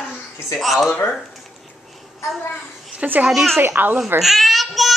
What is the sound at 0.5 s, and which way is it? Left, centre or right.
Speech, centre.